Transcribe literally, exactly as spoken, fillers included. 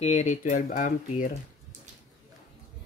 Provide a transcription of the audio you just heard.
Carry twelve ampere.